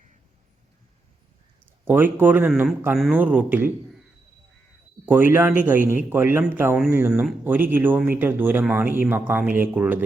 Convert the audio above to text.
കോഴിക്കോട് നിന്നും കണ്ണൂർ റൂട്ടിൽ കൊയിലാണ്ടി കഴിഞ്ഞ് കൊല്ലം ടൗണിൽ നിന്നും 1 കിലോമീറ്റർ ദൂരമാണ് ഈ മഖാമിലേക്കുള്ളത്.